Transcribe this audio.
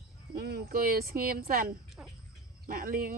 អង្គុយស្ងៀមសិនម៉ាក់លៀង។